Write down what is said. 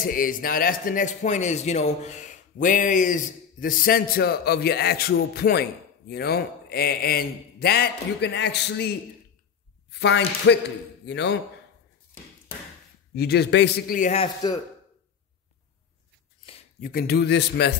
Is. Now that's the next point is, you know, where is the center of your actual point, you know? And that you can actually find quickly, you know? You just basically have to, you can do this method.